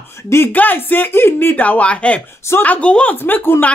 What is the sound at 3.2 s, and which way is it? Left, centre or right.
Speech, left.